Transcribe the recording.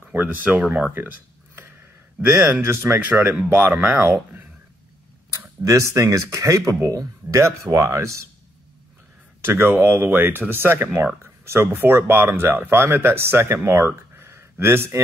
where the silver mark is. Then, just to make sure I didn't bottom out, this thing is capable, depth-wise, to go all the way to the second mark. So before it bottoms out, if I'm at that second mark, this